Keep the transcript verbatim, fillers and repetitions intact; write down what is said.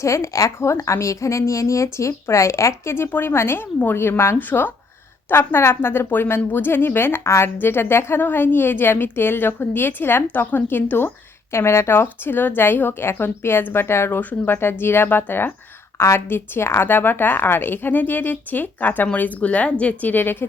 এখন আমি এখানে নিয়ে নিয়েছি প্রায় এক কেজি পরিমাণে মুরগির মাংস। তো আপনারা আপনাদের পরিমাণ বুঝে নেবেন। আর যেটা দেখানো হয়নি, এই যে আমি তেল যখন দিয়েছিলাম তখন কিন্তু ক্যামেরাটা অফ ছিল। যাই হোক, এখন পেঁয়াজ বাটা, রসুন বাটা, জিরা বাটা আর দিচ্ছি আদা বাটা, আর এখানে দিয়ে দিচ্ছি কাঁচামরিচগুলো যে চিড়ে রেখে।